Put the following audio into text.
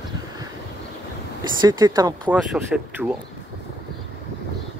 C'était un point sur cette tour.